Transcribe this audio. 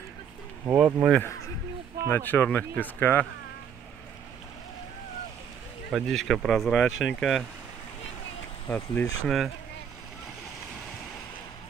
Вот мы на черных песках. Водичка прозрачненькая. Отличная.